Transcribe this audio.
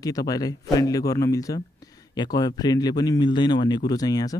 के तपाईलाई फ्रेन्डले गर्न मिल्छ या फ्रेन्डले पनि मिल्दैन भन्ने कुरो चाहिँ यहाँ छ।